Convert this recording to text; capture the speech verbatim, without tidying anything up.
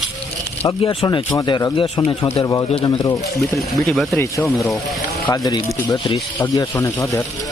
અગિયારસો ને છોતેર, અગિયારસો ને છોતેર ભાવ થયો છે મિત્રો. બીટી બીટી બત્રીસ છે હો મિત્રો, કાદરી બીટી બત્રીસ, અગિયારસો ને છોતેર.